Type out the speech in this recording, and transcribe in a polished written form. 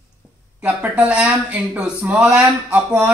Capital M into small m upon.